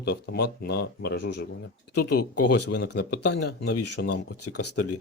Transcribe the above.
Автомат на мережу живлення. І тут у когось виникне питання, навіщо нам оці костилі?